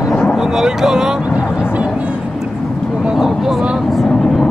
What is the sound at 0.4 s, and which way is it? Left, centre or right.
Speech, centre.